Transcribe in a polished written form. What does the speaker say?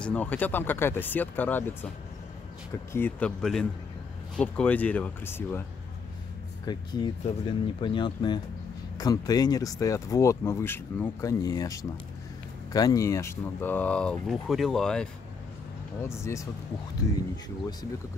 Казино. Хотя там какая-то сетка рабица. Какие-то, блин, хлопковое дерево красивое. Какие-то, блин, непонятные контейнеры стоят. Вот мы вышли. Ну, конечно. Конечно, да. Luxury Life. Вот здесь вот, ух ты, ничего себе, как.